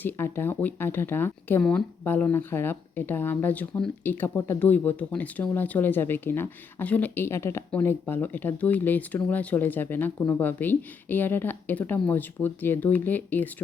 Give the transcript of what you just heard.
আটা, ওই আটাটা কেমন, ভালো না খারাপ, এটা আমরা যখন এই কাপড়টা ধুইব তখন স্টোনগুলো চলে যাবে কিনা। আসলে এই আটাটা অনেক ভালো, এটা ধুইলে স্টোনগুলো চলে যাবে না কোনোভাবেই। এই আটাটা এতটা মজবুত যে ধুইলে এই স্টোন।